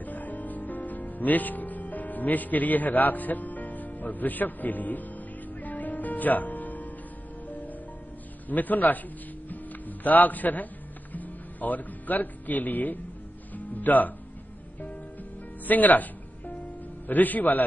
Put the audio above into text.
देता है। मेष के लिए है रा अक्षर और वृषभ के लिए जा। मिथुन राशि दा अक्षर है और कर्क के लिए ड। सिंह राशि ऋषि वाला।